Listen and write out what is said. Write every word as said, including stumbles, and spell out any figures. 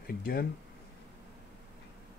Again.